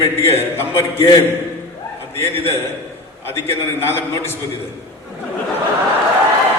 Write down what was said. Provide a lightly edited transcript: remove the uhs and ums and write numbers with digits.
ಗೆ number game ಅಂತ ಏನಿದೆ, ಅದಕ್ಕೆ ನನಗೆ ನಾಲ್ಕು ನೋಟಿಸ್ ಬಂದಿದೆ.